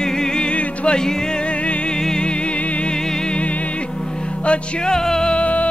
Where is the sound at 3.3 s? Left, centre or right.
Left.